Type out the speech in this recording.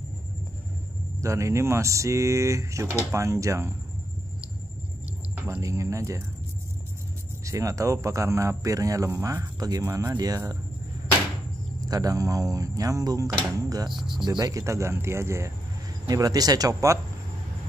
Dan ini masih cukup panjang. Bandingin aja. Saya nggak tahu apa karena pirnya lemah, bagaimana dia kadang mau nyambung, kadang enggak. Lebih baik kita ganti aja ya. Ini berarti saya copot.